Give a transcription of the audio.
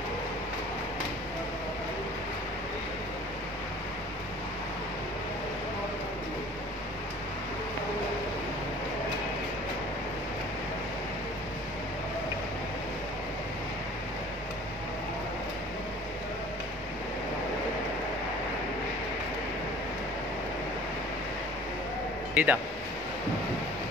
إيه ده؟